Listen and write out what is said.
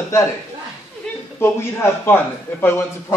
Pathetic. But we'd have fun if I went to prom.